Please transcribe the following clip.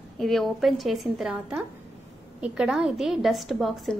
ఇది ఓపెన్ చేసిన తర్వాత ఇక్కడ ఇది డస్ట్ బాక్స్.